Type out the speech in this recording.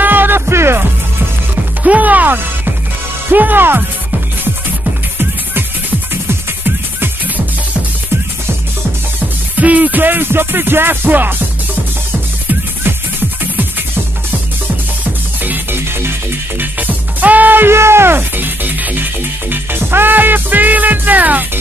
How to feel. Come on. Come on. DJ Jumpin' Jack Frost. Oh yeah! How you feeling now?